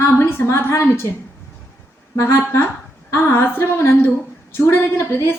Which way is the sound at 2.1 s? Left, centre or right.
Left.